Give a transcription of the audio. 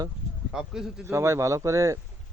সবকিছু সবাই ভালো করে।